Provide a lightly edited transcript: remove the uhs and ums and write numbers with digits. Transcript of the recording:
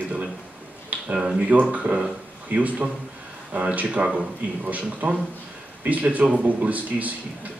Відвідали Нью-Йорк, Х'юстон, Чикаго і Вашингтон. Після цього був Близький Схід.